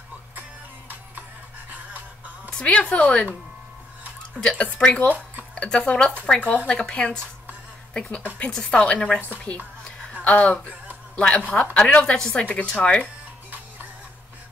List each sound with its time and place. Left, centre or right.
0.4 s music: right
2.6 s speech: left
4.4 s a woman's voice: centre
8.4 s a woman's voice: centre
10.2 s speech: left